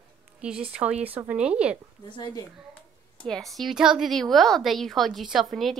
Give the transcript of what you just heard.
You just call yourself an idiot. Yes, I did. Yes, you tell the world that you called yourself an idiot.